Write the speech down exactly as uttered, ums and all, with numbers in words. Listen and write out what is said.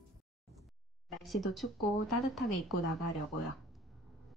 날씨도 춥고 따뜻하게 입고 나가려고요.